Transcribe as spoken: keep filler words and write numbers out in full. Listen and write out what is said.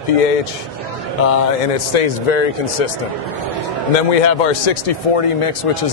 P H, uh, and it stays very consistent. And then we have our sixty forty mix, which is